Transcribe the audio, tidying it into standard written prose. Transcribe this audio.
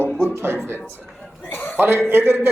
অভ্যুদয় হয়েছে। ফলে এদেরকে।